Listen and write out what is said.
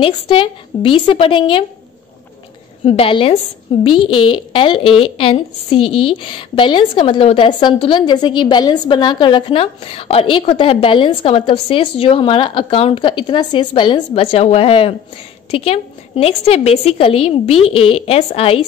Next है B से पढ़ेंगे balance, BALANCE। Balance का मतलब होता है संतुलन, जैसे कि बैलेंस बनाकर रखना। और एक होता है बैलेंस का मतलब शेष, जो हमारा अकाउंट का इतना शेष बैलेंस बचा हुआ है, ठीक है। नेक्स्ट है बेसिकली, BASICALLY।